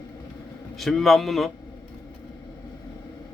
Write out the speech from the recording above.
Şimdi ben bunu